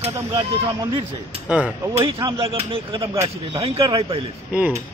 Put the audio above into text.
कदम गाछ जैसा मंदिर छै, वही ठाम जाके अपने कदम गाछी रहे, भयंकर रहे पहले से।